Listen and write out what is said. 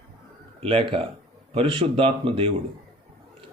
లేక పరిశుద్ధాత్మ దేవుడు.